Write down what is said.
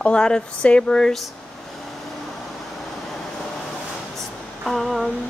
A lot of saberers.